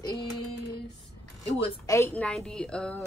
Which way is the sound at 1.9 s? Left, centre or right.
Left.